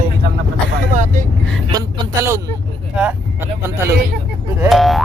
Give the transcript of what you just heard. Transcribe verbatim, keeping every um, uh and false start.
Lang na panabay. Automatic. Pan pantalon. Ha? Pan pantalon. Hindi.